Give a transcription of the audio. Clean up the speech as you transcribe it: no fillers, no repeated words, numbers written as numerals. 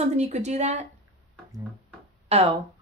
Something you could do that? No. Oh.